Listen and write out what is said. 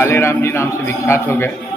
कालेराम जी नाम से विख्यात हो गए।